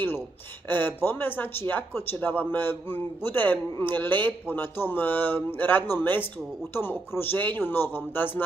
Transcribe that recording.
Bome, znači, ako će da vam bude lepo na tom radnom mestu, u tom okruženju novom, da